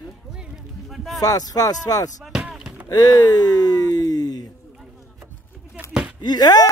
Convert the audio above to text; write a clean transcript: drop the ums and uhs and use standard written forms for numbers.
Fast, fast, fast. Hey.